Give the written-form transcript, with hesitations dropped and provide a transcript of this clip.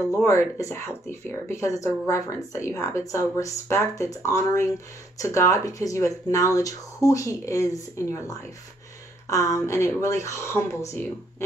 The Lord is a healthy fear because it's a reverence that you have. It's a respect. It's honoring to God because you acknowledge who He is in your life. And it really humbles you.